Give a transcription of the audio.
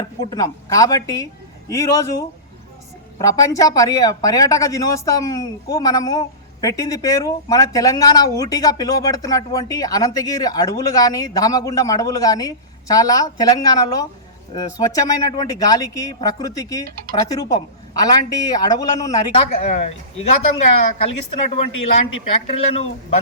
జరుపుకుంటున్నాం. కాబట్టి ఈరోజు ప్రపంచ పర్యాటక దినోత్సవంకు మనము పెట్టింది పేరు మన తెలంగాణ ఊటీగా పిలువబడుతున్నటువంటి అనంతగిరి అడవులు కానీ, దామగుండం అడవులు కానీ చాలా తెలంగాణలో స్వచ్ఛమైనటువంటి గాలికి, ప్రకృతికి ప్రతిరూపం. అలాంటి అడవులను ఇఘాతంగా కలిగిస్తున్నటువంటి ఇలాంటి ఫ్యాక్టరీలను.